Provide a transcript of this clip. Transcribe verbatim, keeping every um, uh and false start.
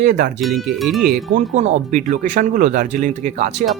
দার্জিলিংকে এড়িয়ে কোন কোন অফবিট লোকেশনগুলো দার্জিলিং থেকে কাছে।